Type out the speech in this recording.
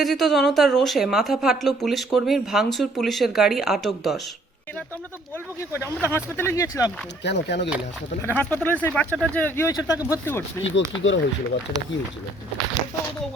উত্তেজিত জনতার রোষে মাথা ফাটল পুলিশকর্মীর, ভাঙচুর পুলিশের গাড়ি, আটক 10। এবার তো আমরা তো বলবো কি করে, আমরা তো হাসপাতালে গিয়েছিলাম তো। কেন কেন গেলে হাসপাতালে? মানে হাসপাতালে সেই বাচ্চাটা যে ইয়ে হয়েছে তাকে ভর্তি করছে। কি করে হয়েছিল বাচ্চাটা, কি হয়েছিল? তো।